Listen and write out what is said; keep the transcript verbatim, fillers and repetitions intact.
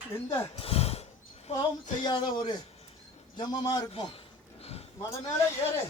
எந்த பாவம் செய்யாத ஒரு ஜம்மமாக இருக்கும். மலை மேலே ஏறு.